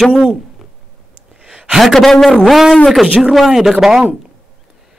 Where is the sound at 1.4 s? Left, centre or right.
Right.